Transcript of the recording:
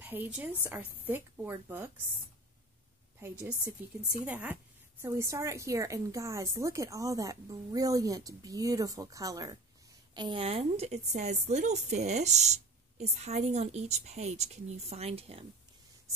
Pages are thick board books. Pages, if you can see that. So we start out here, and guys, look at all that brilliant, beautiful color. And it says, little fish is hiding on each page. Can you find him?